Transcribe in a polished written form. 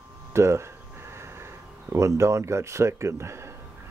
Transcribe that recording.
When Don got sick and